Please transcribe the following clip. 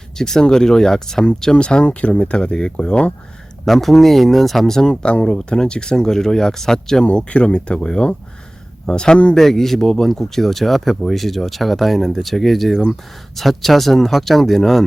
직선거리로 약 3.3km가 되겠고요. 남풍리에 있는 삼성 땅으로부터는 직선거리로 약 4.5km고요. 325번 국지도 저 앞에 보이시죠? 차가 다니는데 저게 지금 4차선 확장되는